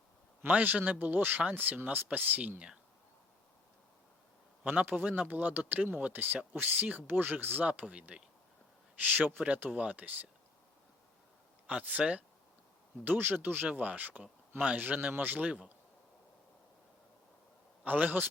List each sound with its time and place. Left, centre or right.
0.4 s speech: right
4.6 s speech: right
11.6 s speech: centre
17.8 s speech: right